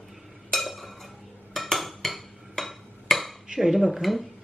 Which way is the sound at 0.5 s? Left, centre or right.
Centre.